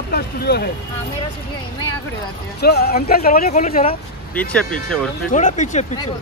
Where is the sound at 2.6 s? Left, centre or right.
Left.